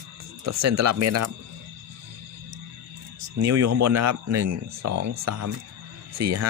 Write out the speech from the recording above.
เส้นตลับเมตรนะครับ นิ้วอยู่ข้างบนนะครับ 1 2 3 4 5